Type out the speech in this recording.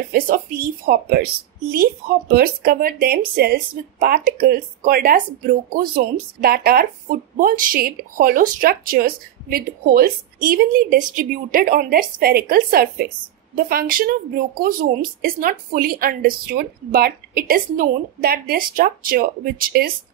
Surface of leaf hoppers. Leaf hoppers cover themselves with particles called as brochosomes that are football-shaped hollow structures with holes evenly distributed on their spherical surface. The function of brochosomes is not fully understood, but it is known that their structure, which is